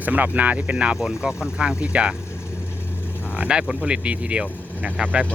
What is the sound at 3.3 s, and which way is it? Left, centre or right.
Speech, centre.